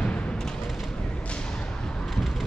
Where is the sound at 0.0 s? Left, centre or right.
Left.